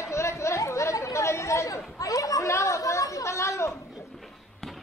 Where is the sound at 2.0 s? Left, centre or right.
Left.